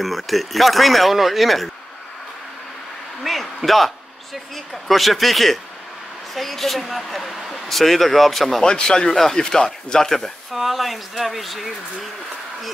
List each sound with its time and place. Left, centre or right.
0.0 s speech: centre
3.3 s a sound: centre
4.8 s speech: centre
8.6 s speech: centre
10.5 s speech: centre